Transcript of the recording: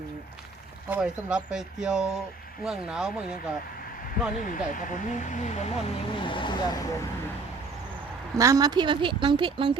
เอาไว้สำหรับไปเที่ยวเมืองหนาวเมืองหยังก็ นอนนี่นี่ได้ครับผมมีบ่อนนอนมีหยังนี่ทุกอย่างครับผม มามาพี่มาพี่มังพี่มัง.